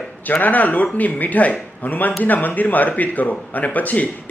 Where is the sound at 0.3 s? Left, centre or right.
Left.